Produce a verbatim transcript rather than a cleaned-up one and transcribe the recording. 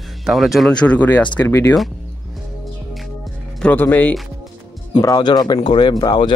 তাহলে চলুন শুরু করি আজকের ভিডিও। প্রথমেই ব্রাউজার ওপেন করে ব্রাউজার।